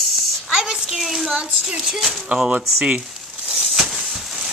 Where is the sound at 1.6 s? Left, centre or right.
Centre.